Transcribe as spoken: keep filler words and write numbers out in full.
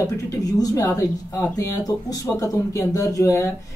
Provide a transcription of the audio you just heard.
Repetitive use में आते आते हैं तो उस वक्त उनके अंदर जो है।